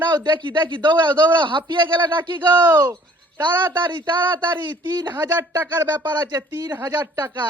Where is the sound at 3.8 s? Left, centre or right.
Right.